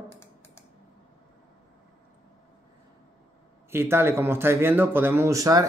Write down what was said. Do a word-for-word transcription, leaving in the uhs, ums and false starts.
Y tal y como estáis viendo, podemos usar